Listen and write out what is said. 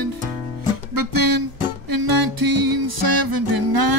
But then in 1979,